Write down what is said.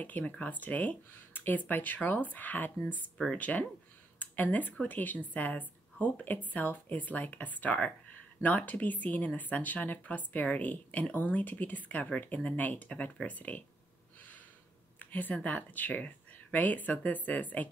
I came across today is by Charles Haddon Spurgeon. And this quotation says, "Hope itself is like a star, not to be seen in the sunshine of prosperity and only to be discovered in the night of adversity." Isn't that the truth, right? So this is,